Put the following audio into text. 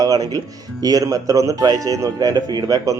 ആവുകയാണെങ്കിൽ ഈ ഒരു മെത്തേഡ് ഒന്ന് ട്രൈ ചെയ്ത് നോക്കിയിട്ട് അതിന്റെ ഫീഡ്ബാക്ക് ഒന്ന്.